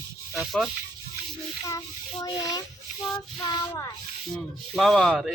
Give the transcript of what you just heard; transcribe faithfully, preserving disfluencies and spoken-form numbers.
তারপর? তারপরে F for flower. Hmm, flower.